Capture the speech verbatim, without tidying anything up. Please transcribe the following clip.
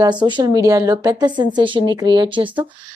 Social మీడియాలో పెద్ద sensation ని క్రియేట్ చేస్తూ.